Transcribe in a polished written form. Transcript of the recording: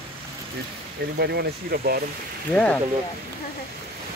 If anybody want to see the bottom? Yeah. Take a look.